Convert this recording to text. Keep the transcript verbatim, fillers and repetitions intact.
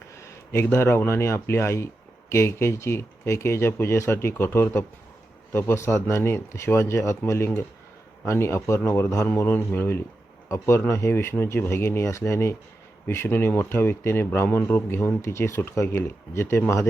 एकदा रावणाने आपली आई कैकेयीची कैकेयीच्या पूजेसाठी कठोर तप तपसाधनेने शिवाचे आत्मलिंग आणि अपर्णा वरदान म्हणून मिळवली. अपर्णा ही विष्णूची भगिनी असल्याने विष्णूने मोठ्या युक्तीने ब्राह्मण रूप घेऊन तिची सुटका केली. जेथे महादेव.